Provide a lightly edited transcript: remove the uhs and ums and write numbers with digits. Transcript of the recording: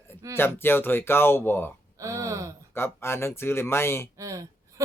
จ้ำแจ่วถ้วยเก่าบ่ เออ กับอ่านหนังสือเล่มใหม่ เออ